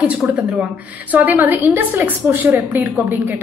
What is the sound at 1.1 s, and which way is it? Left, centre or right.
A woman's voice, right.